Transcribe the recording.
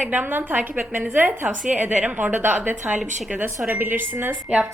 Instagram'dan takip etmenize tavsiye ederim. Orada daha detaylı bir şekilde sorabilirsiniz.